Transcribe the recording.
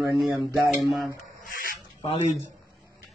Weh name Diamond. From Leeds.